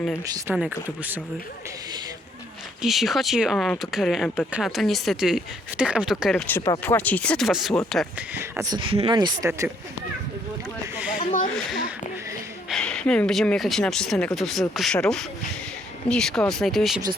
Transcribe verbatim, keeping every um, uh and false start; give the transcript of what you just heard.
Przystanek autobusowy. Jeśli chodzi o autokary M P K, to niestety w tych autokarach trzeba płacić za dwa złote. A co, no niestety. My będziemy jechać na przystanek autobusowy Koszarów. Blisko znajduje się.